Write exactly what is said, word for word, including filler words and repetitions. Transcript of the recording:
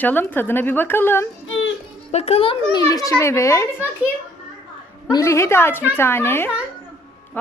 Açalım, tadına bir bakalım. Bakalım Melih'ciğim, evet. Bir bakayım. Melih'e de aç bir tane.